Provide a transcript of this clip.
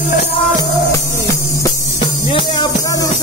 मेरे अपना।